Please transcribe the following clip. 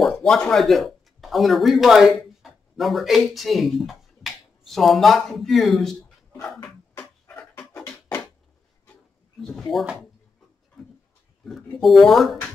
Watch what I do. I'm going to rewrite number 18 so I'm not confused. Is it 4? 4.